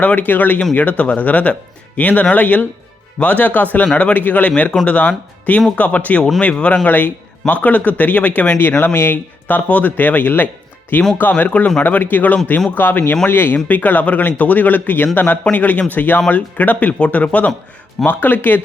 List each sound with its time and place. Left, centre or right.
0.0 s speech: left